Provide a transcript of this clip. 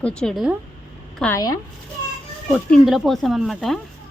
వచ్చాడు కాయ కొట్టి ఇందులో పోసామన్నమాట.